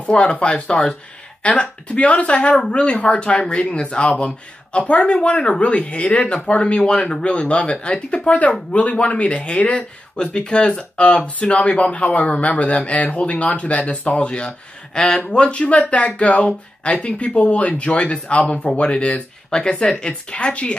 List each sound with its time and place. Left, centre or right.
0.0 s speech: left
1.4 s speech: left
4.7 s speech: left
5.0 s speech: left
6.8 s speech: centre